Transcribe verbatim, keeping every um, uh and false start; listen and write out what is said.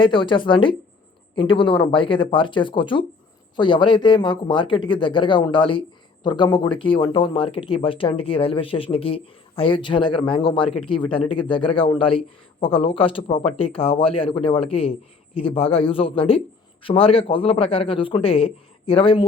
అయితే వచ్చేస్తుందండి. ఇంటి ముందు మనం బైక్ అయితే పార్క్ చేసుకోవచ్చు. సో ఎవరైతే మాకు మార్కెట్కి దగ్గరగా ఉండాలి, దుర్గమ్మ గుడికి, వన్ టౌన్ మార్కెట్కి, బస్ స్టాండ్కి, రైల్వే స్టేషన్కి, అయోధ్యనగర్ మ్యాంగో మార్కెట్కి, వీటన్నిటికీ దగ్గరగా ఉండాలి, ఒక లో కాస్ట్ ప్రాపర్టీ కావాలి అనుకునే వాళ్ళకి ఇది బాగా యూజ్ అవుతుందండి. సుమారుగా కొలతల ప్రకారంగా చూసుకుంటే ఇరవై మూడు.